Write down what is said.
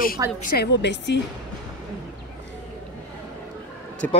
Pas de coucher avec vos besties. C'est pas.